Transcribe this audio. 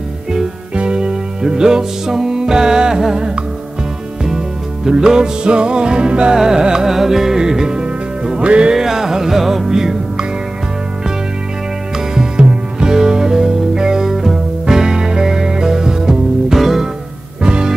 To love somebody, to love somebody the way I love you.